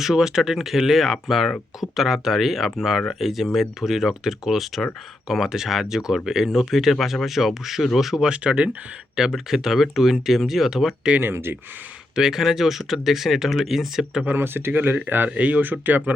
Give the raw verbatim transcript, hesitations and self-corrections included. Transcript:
Rosuvastatin খেলে আপনার খুব তাড়াতাড়ি আপনার এই যে মেদভুঁড়ি, রক্তের কোলেস্ট্রল কমাতে সাহায্য করবে। এই নোফিটের পাশাপাশি অবশ্যই রোসুভাস্টাটিন ট্যাবলেট খেতে হবে টোয়েন্টি এমজি অথবা টেন এমজি। তো এখানে যে ওষুধটা দেখছেন এটা হলো ইনসেপ্টা ফার্মাসিউটিক্যালের, আর এই ওষুধটি আপনার।